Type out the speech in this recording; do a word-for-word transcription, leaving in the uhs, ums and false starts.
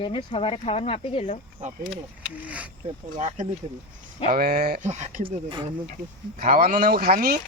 એને સવારે ખાવાનું આપી ગયેલો. આપી તે તો રાખી દીધેલું. હવે રાખી દીધું તો એમ જ. ખાવાનું ને એવું ખાની.